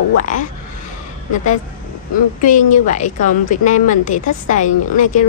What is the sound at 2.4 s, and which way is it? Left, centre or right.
A woman's voice, left.